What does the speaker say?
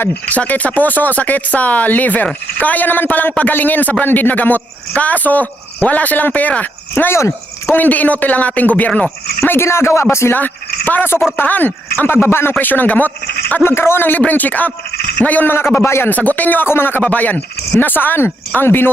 Sakit sa puso, sakit sa liver. Kaya naman palang pagalingin sa branded na gamot. Kaso, wala silang pera. Ngayon, kung hindi inutil ang ating gobyerno, may ginagawa ba sila para suportahan ang pagbaba ng presyo ng gamot at magkaroon ng libreng check-up? Ngayon mga kababayan, sagutin niyo ako mga kababayan, nasaan ang